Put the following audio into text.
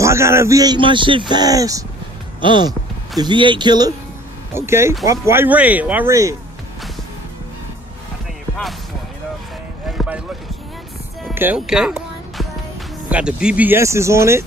I got a V8 my shit fast. The V8 killer. Okay. Why red? Why red? I think it pops more, you know what I'm saying? Everybody look at you. Okay. Got the BBSs on it.